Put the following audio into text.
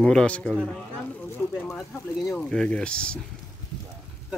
Murah sekali. Untuk bèk mazhab lagèe nyoe. Oke, guys.